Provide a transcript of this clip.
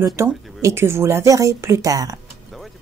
Le temps et que vous la verrez plus tard.